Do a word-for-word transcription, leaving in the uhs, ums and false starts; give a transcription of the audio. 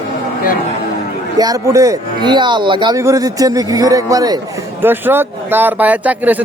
এয়ারপোর্টে। ই আল্লাহ, গাবি করে দিচ্ছেন বিক্রি করে একবারে। দর্শক, তার ভাইয়ের চাকরি আছে।